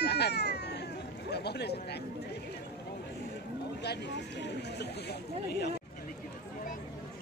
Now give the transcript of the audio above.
Kabaw na siya tayo. Gani.